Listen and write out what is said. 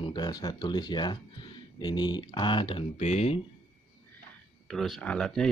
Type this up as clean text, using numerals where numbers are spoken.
Udah saya tulis ya. Ini A dan B. Terus alatnya.